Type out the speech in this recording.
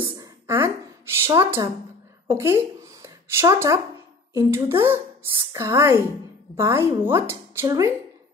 And shot up, okay, shot up into the sky by what, children?